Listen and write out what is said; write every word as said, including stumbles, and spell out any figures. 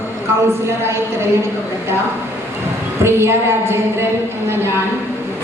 കൗൺസിലറായി തിരഞ്ഞെടുക്കപ്പെട്ട പ്രിയ രാജേന്ദ്രൻ എന്ന ഞാൻ.